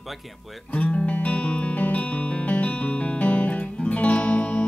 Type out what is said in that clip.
I can't play it.